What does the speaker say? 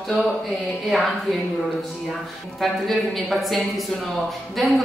E anche l'urologia. Tant'è vero che i miei pazienti vengono